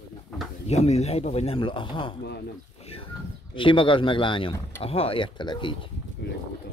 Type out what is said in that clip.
Ja, műhelybe vagy nem? Aha. Már nem. Simogasd meg, lányom. Aha, értelek így.